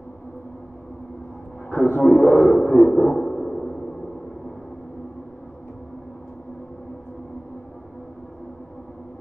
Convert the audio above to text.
Because we are a people.